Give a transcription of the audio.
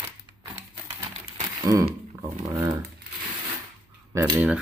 ออกมา แบบนี้นะ